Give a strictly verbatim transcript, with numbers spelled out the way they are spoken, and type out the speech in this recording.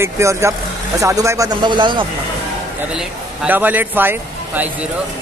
Rate पे। और जब और साधु भाई का नंबर बुला दो ना अपना। Double eight double eight five five zero.